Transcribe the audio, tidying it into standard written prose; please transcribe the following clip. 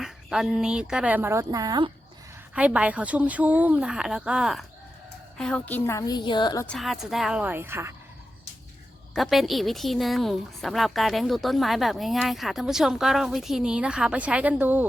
ตอนนี้ก็เลยมารดน้ำ ให้ใบเขาชุ่มๆนะคะ แล้วก็ ให้เขากินน้ำเยอะๆ รสชาติจะได้อร่อยค่ะ ก็เป็นอีกวิธีหนึ่งสำหรับการเลี้ยงดูต้นไม้แบบง่ายๆค่ะท่านผู้ชมก็ลองวิธีนี้นะคะ ไปใช้กันดู